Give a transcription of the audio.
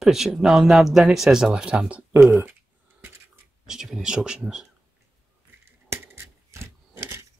Pretty sure. No, now then it says the left hand. Ugh. Stupid instructions.